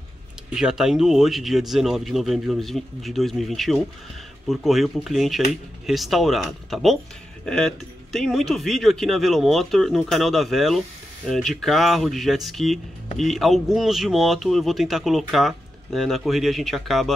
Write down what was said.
E já está indo hoje, dia 19 de novembro de 2021, por correio para o cliente aí restaurado, tá bom? Tem muito vídeo aqui na Velomotor, no canal da Velo, de carro, de jet ski e alguns de moto. Eu vou tentar colocar, né, na correria a gente acaba